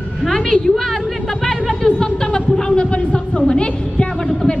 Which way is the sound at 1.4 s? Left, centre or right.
Centre.